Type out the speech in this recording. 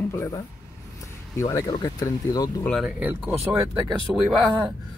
Completa. Y vale creo que es $32. El coso este que sube y baja.